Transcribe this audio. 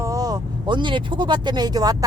언니네 표고밭 때문에 이게 왔다.